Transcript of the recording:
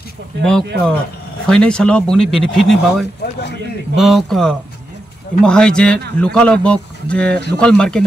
Bok phainai salo bongni benefit ni bagwi bok imo hai je local o bok je local market.